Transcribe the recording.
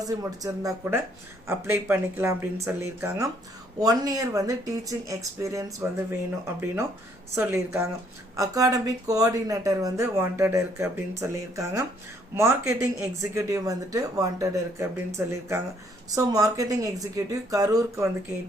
முடிச்சிருந்தா கூட அப்ளை பண்ணிக்கலாம் அப்படின்னு சொல்லியிருக்காங்க. 1 இயர் வந்து டீச்சிங் எக்ஸ்பீரியன்ஸ் வந்து வேணும் அப்படின்னும் சொல்லியிருக்காங்க. அகாடமிக் கோஆர்டினேட்டர் வந்து வாண்டட் இருக்குது அப்படின்னு சொல்லியிருக்காங்க. மார்க்கெட்டிங் எக்ஸிக்யூட்டிவ் வந்துட்டு வாண்டட் இருக்குது அப்படின்னு சொல்லியிருக்காங்க. So marketing executive கரூருக்கு வந்து.